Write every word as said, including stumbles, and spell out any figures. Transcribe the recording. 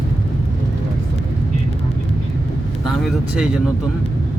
তাহমিদ হচ্ছে এই যে নতুন।